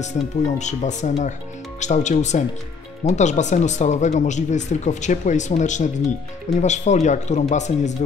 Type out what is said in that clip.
Występują przy basenach w kształcie ósemki. Montaż basenu stalowego możliwy jest tylko w ciepłe i słoneczne dni, ponieważ folia, którą basen jest